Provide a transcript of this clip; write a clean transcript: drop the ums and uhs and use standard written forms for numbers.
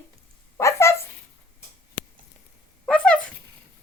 Waf waf. Waf waf.